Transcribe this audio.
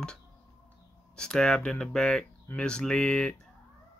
Stabbed in the back, misled.